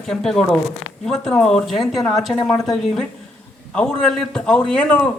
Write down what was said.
ಕೆಂಪೇಗೌಡ ಅವರು. ಇವತ್ತು ನಾವು ಅವ್ರ ಜಯಂತಿಯನ್ನು ಆಚರಣೆ ಮಾಡ್ತಾ ಇದ್ದೀವಿ. ಅವರಲ್ಲಿ ಅವ್ರು ಏನು.